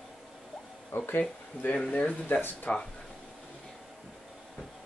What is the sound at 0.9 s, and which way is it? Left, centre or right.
Speech, left.